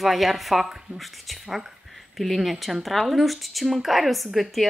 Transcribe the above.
Iar fac, nu știu ce fac, pe linia centrală. Nu știu ce mâncare o să gătesc.